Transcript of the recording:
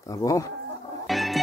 Tá bom?